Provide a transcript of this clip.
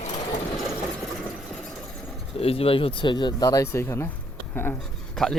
তো easy bike হচ্ছে এই যে দাঁড়াইছে এখানে, হ্যাঁ খালি।